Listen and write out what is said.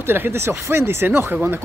La gente se ofende y se enoja cuando escucha.